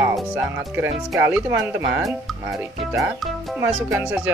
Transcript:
Wow, sangat keren sekali teman-teman. Mari kita masukkan saja.